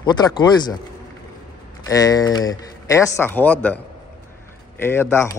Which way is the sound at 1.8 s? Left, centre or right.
Centre.